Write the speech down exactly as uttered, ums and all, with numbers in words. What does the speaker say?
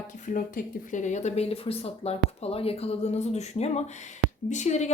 Flört teklifleri ya da belli fırsatlar, kupalar yakaladığınızı düşünüyor ama bir şeyleri